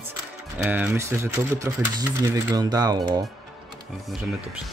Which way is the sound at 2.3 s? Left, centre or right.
Centre.